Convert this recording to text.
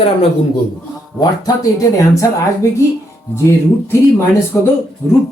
আমরা গুণ করব। অর্থাৎ এটার অ্যান্সার আসবে কি যে √3 মাইনাস কত? রুট।